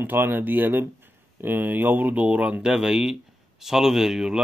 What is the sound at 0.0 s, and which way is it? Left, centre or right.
Speech, right.